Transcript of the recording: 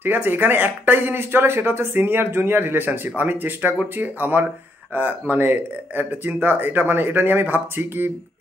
ঠিক আছে? এখানে একটাই জিনিস চলে, সেটা হচ্ছে senior junior relationship. আমি চেষ্টা করছি আমার মানে একটা চিন্তা, এটা মানে এটা নিয়ে আমি ভাবছি কি।